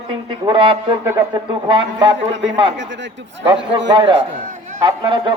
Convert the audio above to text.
তিনটি ঘোড়া চলতে যাচ্ছে তুফান বাটুল বিমান। দর্শক ভাইরা, আপনারা।